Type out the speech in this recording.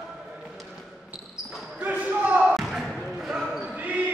Good shot!